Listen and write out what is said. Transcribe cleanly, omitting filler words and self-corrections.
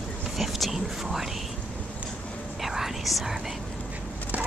1540. Irani serving.